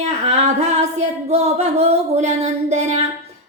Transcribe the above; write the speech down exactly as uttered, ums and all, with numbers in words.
ആധാസ്യദ്ഗോപഗോകുലനന്ദന.